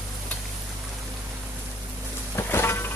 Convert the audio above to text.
(no speech)